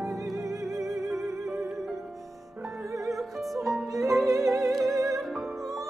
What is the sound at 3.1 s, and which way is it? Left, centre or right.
Music, centre.